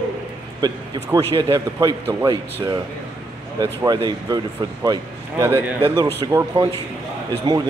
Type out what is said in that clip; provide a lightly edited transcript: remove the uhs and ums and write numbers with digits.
But of course you had to have the pipe to light, so that's why they voted for the pipe. Now that little cigar punch is more than